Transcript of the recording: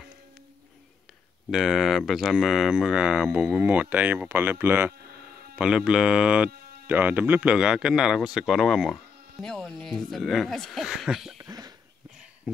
เดภาษาเมื่อบ่หมดใจพอเล็บเล พอเล็บเล ดับเล็บเลก็น่ารักสกอร์ว่าหมอ เนี่ย